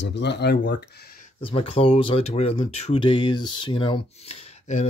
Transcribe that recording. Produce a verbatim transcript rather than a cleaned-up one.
I work. This is my clothes. I like to wear them two days, you know, and.